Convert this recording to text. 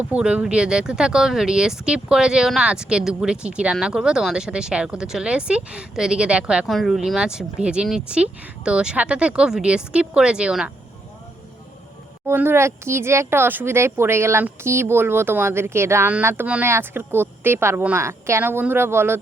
পুরো ভিডিও দেখতে থাকো, ভিডিও স্কিপ করে যেও না। আজকে দুপুরে কী কী রান্না করবো তোমাদের সাথে শেয়ার করতে চলে এসেছি। তো এদিকে দেখো এখন রুলি মাছ ভেজে নিচ্ছি, তো সাথে থেকো, ভিডিও স্কিপ করে যেও না। বন্ধুরা কি যে একটা অসুবিধায় পড়ে গেলাম, কি বলবো তোমাদেরকে। রান্না তো মনে হয় আজকে করতেই পারবো না। কেন বন্ধুরা বলো?